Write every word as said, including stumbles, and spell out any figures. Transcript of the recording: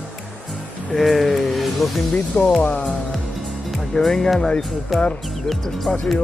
Eh, los invito a, a que vengan a disfrutar de este espacio.